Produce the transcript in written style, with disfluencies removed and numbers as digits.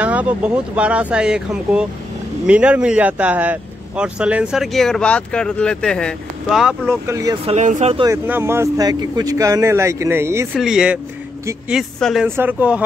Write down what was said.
यहाँ पर बहुत बड़ा सा एक हमको मीनर मिल जाता है। और सलेंसर की अगर बात कर लेते हैं तो आप लोग के लिए सलेंसर तो इतना मस्त है कि कुछ कहने लायक नहीं, इसलिए कि इस सलेंसर को।